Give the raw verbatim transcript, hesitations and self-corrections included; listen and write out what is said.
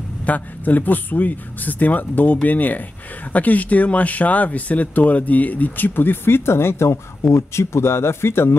Tá? Então ele possui o sistema Dolby N R. Aqui a gente tem uma chave seletora de, de tipo de fita, né? Então o tipo da, da fita,